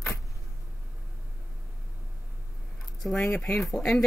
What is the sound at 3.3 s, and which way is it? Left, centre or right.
Speech, left.